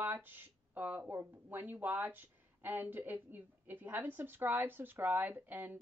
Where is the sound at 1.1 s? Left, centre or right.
Right.